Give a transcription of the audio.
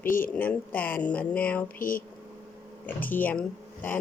ปิ น้ำต๋าล มะนาว พริก กระเทียม